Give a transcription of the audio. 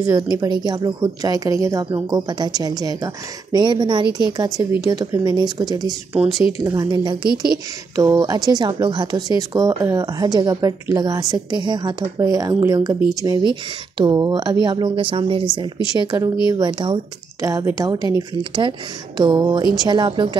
ज़रूरत नहीं पड़ेगी, आप लोग खुद ट्राई करेंगे तो आप लोगों को पता चल जाएगा। मैं बना रही थी एक हाथ से वीडियो, तो फिर मैंने इसको जल्दी स्पून से लगाने लग गई थी। तो अच्छे से आप लोग हाथों से इसको हर जगह पर लगा सकते हैं, हाथों पर, उंगलियों के बीच में भी। तो अभी आप लोगों के सामने रिज़ल्ट भी शेयर करूँगी without any filter. तो इंशाल्लाह आप लोग।